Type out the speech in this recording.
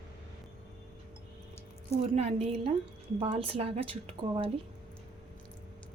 పూర్ణాన్ని ఇలా బాల్స్ లాగా చుట్టుకోవాలి.